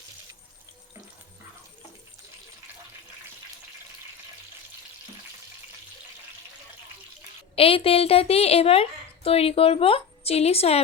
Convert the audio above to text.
এই তেলটাতেই এবার তৈরি করব চিলি সয়াবিন।